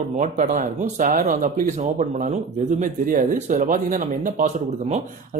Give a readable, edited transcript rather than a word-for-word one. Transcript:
ஒரு நோட் பேடாக தான் இருக்கும். ஸோ யாரும் அந்த அப்ளிகேஷன் ஓப்பன் பண்ணாலும் எதுவுமே தெரியாது. ஸோ இதில் பார்த்தீங்கன்னா நம்ம என்ன பாஸ்வேர்டு கொடுத்தோமோ அந்த